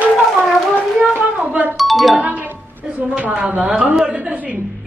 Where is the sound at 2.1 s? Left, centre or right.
Right.